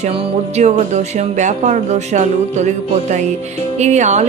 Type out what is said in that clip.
ఉద్యోగ దోషం, వ్యాపార దోషాలు తొలగిపోతాయి. ఇవి ఆలయ.